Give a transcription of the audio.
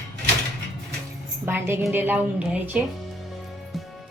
भांडे गिंडे लावून घ्यायचे.